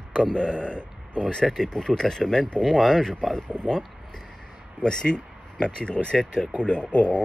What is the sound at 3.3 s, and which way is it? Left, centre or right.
Speech, left.